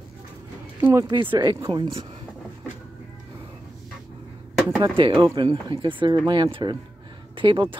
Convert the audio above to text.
Look, these are acorns. I thought they opened. I guess they're a lantern. Tabletop.